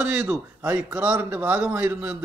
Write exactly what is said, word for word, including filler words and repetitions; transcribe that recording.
ചെയ്തു. ആ ഇക്റാറിന്റെ ഭാഗമായിരുന്നു എന്ത്?